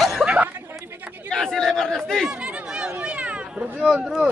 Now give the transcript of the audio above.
Kasih lebar, Desti. Terus, Yun, terus.